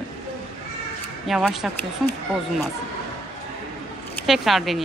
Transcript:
Yavaş takıyorsun ki bozulmasın. Tekrar deneyelim.